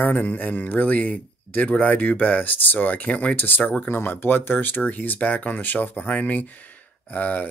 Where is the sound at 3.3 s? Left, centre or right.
Left.